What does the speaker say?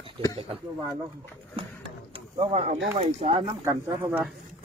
เดินไปกัน เราว่าเอามาไว้ซะนำกันซะ เพราะว่า